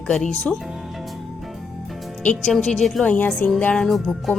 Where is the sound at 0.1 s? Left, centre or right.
Centre.